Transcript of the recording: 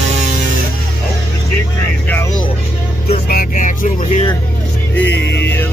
Oh, it's getting crazy. Got a little dirt bike action over here. Hey,